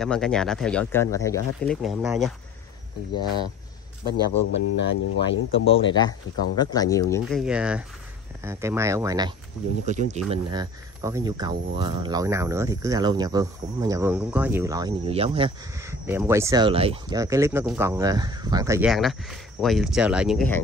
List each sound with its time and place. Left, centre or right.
0.0 s speech: centre
4.6 s speech: left
5.7 s speech: centre
9.8 s speech: right; by 20.6 s centre